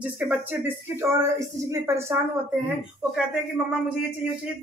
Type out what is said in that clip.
जिसके बच्चे बिस्किट और इस चीज़ के लिए परेशान होते हैं, वो कहते हैं कि मम्मा मुझे ये चाहिए, चाहिए।